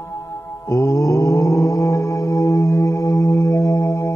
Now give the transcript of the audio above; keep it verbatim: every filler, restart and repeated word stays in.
ॐ।